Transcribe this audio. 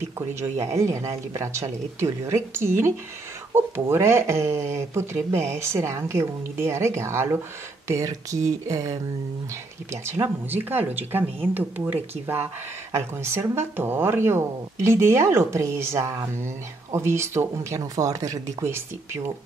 Piccoli gioielli, anelli, braccialetti o gli orecchini, oppure potrebbe essere anche un'idea regalo per chi gli piace la musica, logicamente, oppure chi va al conservatorio. L'idea l'ho presa, ho visto un pianoforte di questi più